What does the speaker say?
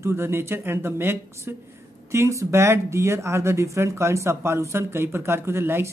To the nature and the makes things bad. There are the different kinds of pollution, कई प्रकार के होते हैं, like.